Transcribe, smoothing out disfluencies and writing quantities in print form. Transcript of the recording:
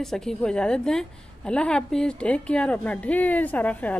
सखी को इजाज़त दें। अल्लाह हाफिज़, टेक केयर और अपना ढेर सारा ख्याल।